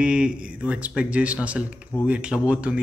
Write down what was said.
ఏదో ఎక్స్పెక్ట్ చేసిన అసలు మూవీ ఎట్లా పోతుంది.